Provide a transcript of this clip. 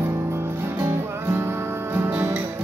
(no speech)